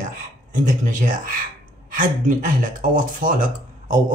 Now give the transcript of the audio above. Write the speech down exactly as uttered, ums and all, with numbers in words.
عندك نجاح، حد من أهلك أو أطفالك أو.